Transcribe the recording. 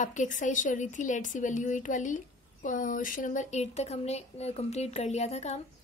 आपकी एक्सरसाइज चल रही थी let's evaluate वाली, क्वेश्चन नंबर 8 तक हमने कंप्लीट कर लिया था काम।